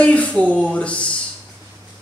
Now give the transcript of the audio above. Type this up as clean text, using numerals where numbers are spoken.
Force.